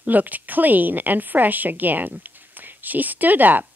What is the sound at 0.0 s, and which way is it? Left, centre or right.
Speech, right.